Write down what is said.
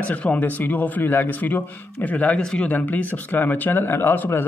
That's it from this video. Hopefully you like this video. If you like this video, then please subscribe my channel and also press